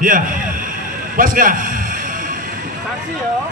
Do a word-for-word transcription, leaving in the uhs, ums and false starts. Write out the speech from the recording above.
Ya, pas gak?